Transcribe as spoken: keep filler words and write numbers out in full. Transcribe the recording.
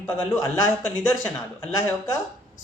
పగళ్ళు అల్లాహ్ యొక్క నిదర్శనాలు, అల్లాహ్ యొక్క.